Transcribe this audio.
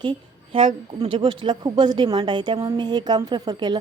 की ह्या म्हणजे गोष्टीला खूपच डिमांड आहे, त्यामुळे मी हे काम प्रेफर केलं.